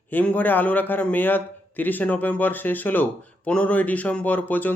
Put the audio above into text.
হিমঘরে আলু রাখার মেয়াদ 30শে নভেম্বর শেষ হলেও 15ই ডিসেম্বর পর্যন্ত।